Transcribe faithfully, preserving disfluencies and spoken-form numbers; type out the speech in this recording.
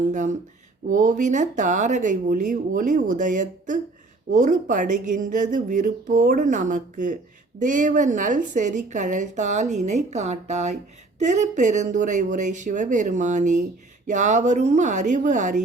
சங்கம் ஓவின தாரகை ஒளி ஒளி உதயத்து ஒரு படுகின்றது விருப்போடு நமக்கு தேவ நல் செறி கழல்தாள் இணை காட்டாய் திருப்பெருந்துறை உரை சிவபெருமானே. யாவரும் அறிவு அறி.